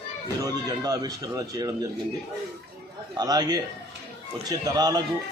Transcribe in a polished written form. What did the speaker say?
ఈరోజు జెండా ఆవిష్కరణ చేయడం జరిగింది. అలాగే వచ్చే తరాలకు.